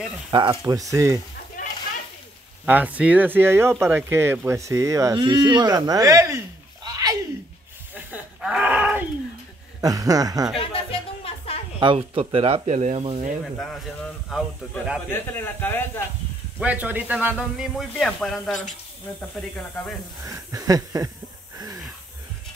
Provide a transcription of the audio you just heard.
Ah, pues sí. Así decía yo, para que, pues sí, así sí va a ganar. ¡Ay! ¡Ay! Anda haciendo un masaje. Autoterapia le llaman eso. Sí, me están haciendo autoterapia. Ponérsela en la cabeza. Güey, ahorita no ando ni muy bien para andar con esta perica en la cabeza.